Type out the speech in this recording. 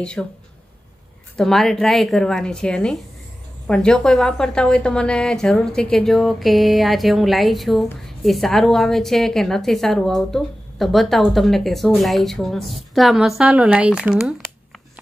છું. તો મારે ટ્રાય કરવાની છે એની. પણ જો કોઈ વાપરતા હોય તો મને જરૂરથી કહેજો કે આ જે હું લાવી છું એ સારું આવે છે કે નથી સારું આવતું. તો બતાવું તમને કે શું લાવી છું. તો આ મસાલો લાવી છું.